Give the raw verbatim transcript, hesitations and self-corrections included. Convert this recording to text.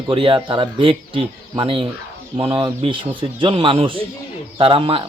করিয়া তারা ব্যক্তি মানে মনে হয় বিশ পঁচিশ জন মানুষ তারা।